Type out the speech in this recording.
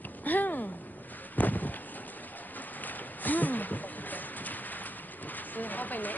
ซื้อเข้าไปเละ